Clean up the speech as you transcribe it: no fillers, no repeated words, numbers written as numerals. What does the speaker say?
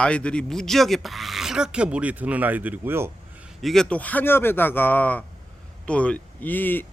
아이들이 무지하게 빨갛게 물이 드는 아이들이고요. 이게 또 환엽에다가 또 이